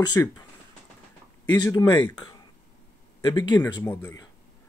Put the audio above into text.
Ship. Easy to make. A beginner's model.